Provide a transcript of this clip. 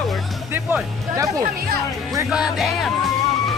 Dimple, Deadpool, we're gonna dance.